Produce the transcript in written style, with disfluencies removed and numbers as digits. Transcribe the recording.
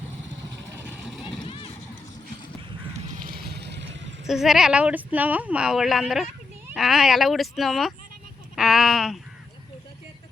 చూసారా ఎలా ఊడుస్తున్నామో మా వాళ్ళందరూ, ఎలా ఊడుస్తున్నామో.